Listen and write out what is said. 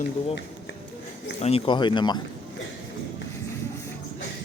Орендував, а нікого й нема.